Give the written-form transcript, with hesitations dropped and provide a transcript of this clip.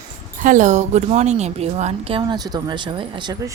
Hello, good morning everyone, কেমন আছো তোমরা সবাই? আশা করি।